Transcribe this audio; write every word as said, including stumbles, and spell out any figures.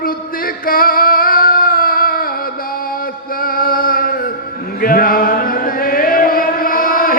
का दास. ज्ञानदेव.